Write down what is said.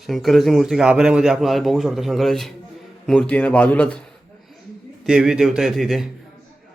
शंकराची मूर्ती गाभाऱ्यामध्ये आपण बघू शकतो. शंकराची मूर्ती आहे ना, बाजूलाच देवी देवता येते इथे.